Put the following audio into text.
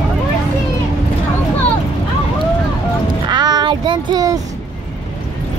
Ah, dentist.